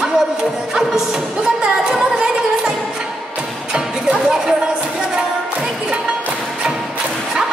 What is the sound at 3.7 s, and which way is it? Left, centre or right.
Music, centre.